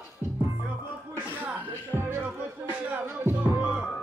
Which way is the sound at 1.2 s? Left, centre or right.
Centre.